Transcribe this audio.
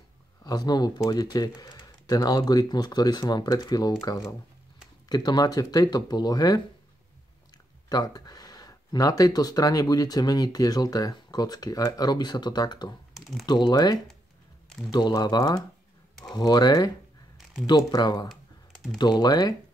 A znovu pôjdete ten algoritmus, ktorý som vám pred chvíľou ukázal. Keď to máte v tejto polohe, tak na tejto strane budete meniť tie žlté kocky a robí sa to takto. Dole, doľava, hore, doprava, dole,